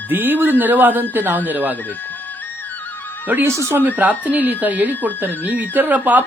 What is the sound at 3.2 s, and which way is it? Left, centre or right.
Speech, right.